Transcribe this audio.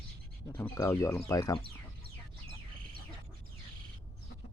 ทำกาวหยอดลงไปครับ